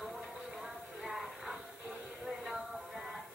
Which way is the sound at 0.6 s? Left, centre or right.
Centre.